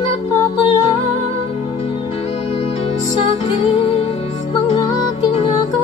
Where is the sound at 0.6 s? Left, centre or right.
Left.